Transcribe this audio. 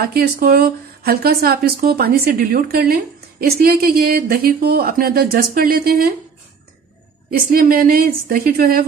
के इसको हल्का सा आप इसको पानी से डिल्यूट कर लें, इसलिए कि ये दही को अपने अंदर जज़्ब कर लेते हैं। इसलिए मैंने दही जो है।